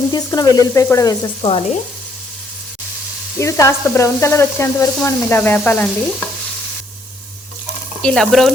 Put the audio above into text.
తీసుకున్న వెల్లుల్లిపాయ కూడా వేసేసుకోవాలి. ఇవి కాస్త బ్రౌన్ కలర్ వచ్చేంత వరకు మనం ఇలా వేపాలండి. ఇలా బ్రౌన్